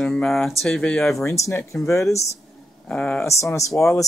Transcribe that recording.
Some TV over internet converters, a Sonos wireless.